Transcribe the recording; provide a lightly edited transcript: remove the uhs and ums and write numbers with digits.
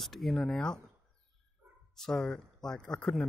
In and out. So, like, I couldn't